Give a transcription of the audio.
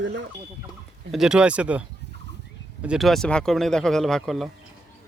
জেঠু আসছে তো, জেঠু আসছে, ভাগ করবে নাকি দেখো, তাহলে ভাগ করলো।